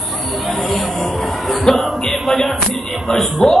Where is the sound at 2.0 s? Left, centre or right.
Centre.